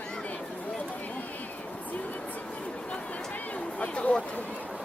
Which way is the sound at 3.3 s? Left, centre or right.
Left.